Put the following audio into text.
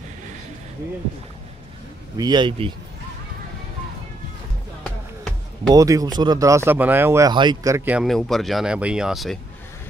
VIP बहुत ही खूबसूरत रास्ता बनाया हुआ है, हाइक करके हमने ऊपर जाना है भाई यहाँ से।